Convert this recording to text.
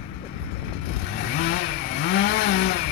(no speech)